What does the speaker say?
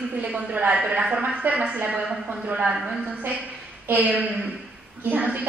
Difícil de controlar, pero la forma externa sí la podemos controlar, ¿no? Entonces, quizá no estoy